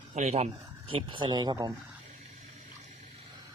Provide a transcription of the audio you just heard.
ก็เลยทำคลิปซะเลยครับผม